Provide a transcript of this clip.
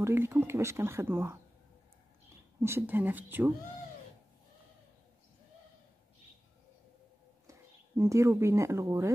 نوري لكم كيفاش كنخدموها. نشد هنا في الثوب، نديرو بناء الغرز.